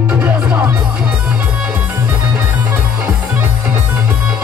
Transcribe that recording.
Let's go.